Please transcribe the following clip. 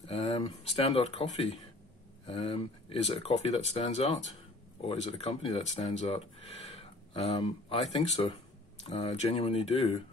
Standout coffee. Is it a coffee that stands out, or is it a company that stands out? I think so. I genuinely do.